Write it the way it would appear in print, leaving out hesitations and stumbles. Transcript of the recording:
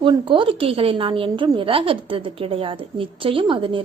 உன் கோரிக்கைகளை நான் என்றும் நிராகரித்தது கிடையாது. நிச்சயம் அது.